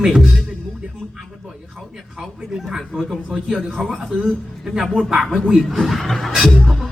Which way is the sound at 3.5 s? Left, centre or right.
Centre.